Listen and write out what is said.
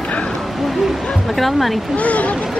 Look at all the money.